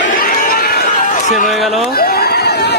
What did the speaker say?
Save হয়ে গেল।